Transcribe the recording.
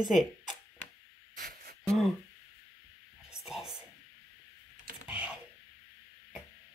Is it? What is this? It's a bag.